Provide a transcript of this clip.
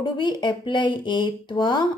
Do we apply etva?